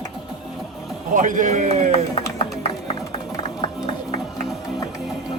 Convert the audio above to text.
Haydi.